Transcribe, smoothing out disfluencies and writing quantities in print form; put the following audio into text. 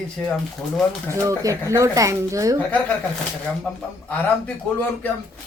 છે આમ ખોલવાનું. જો કેટલો ટાઈમ જોયું. ખર ખર ખર ખર ખર, આમ આમ આમ આરામથી ખોલવાનું કે આમ.